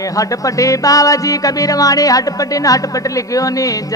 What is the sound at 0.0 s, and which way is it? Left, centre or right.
Music, left.